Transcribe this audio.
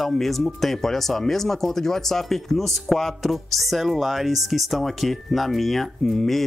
Ao mesmo tempo. Olha só, a mesma conta de WhatsApp nos quatro celulares que estão aqui na minha mesa.